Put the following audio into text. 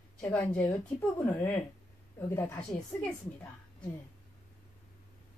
제가 이제 이 뒷부분을 여기다 다시 쓰겠습니다. 예.